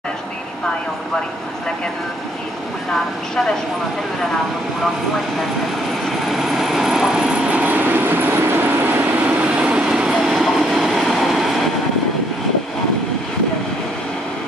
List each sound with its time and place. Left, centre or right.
6.2 s vehicle: centre; by 9.5 s right
9.6 s train: centre
10.3 s train: centre